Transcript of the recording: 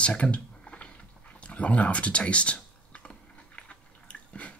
Second. Long aftertaste.